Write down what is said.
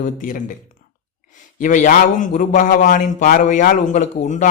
22. இவை யாவும் குரு பகவானின் பார்வையால் உங்களுக்கு.